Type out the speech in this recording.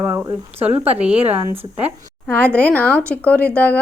ಸ್ವಲ್ಪ ರೇರ್ ಅನಿಸುತ್ತೆ. ಆದರೆ ನಾವು ಚಿಕ್ಕವರಿದ್ದಾಗ.